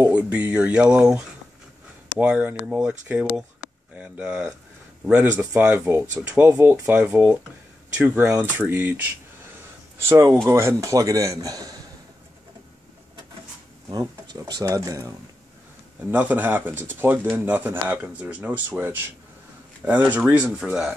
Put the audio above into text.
Would be your yellow wire on your Molex cable, and red is the 5 volt. So 12 volt, 5 volt, 2 grounds for each. So we'll go ahead and plug it in. Oh, it's upside down. And nothing happens. It's plugged in, nothing happens. There's no switch. And there's a reason for that.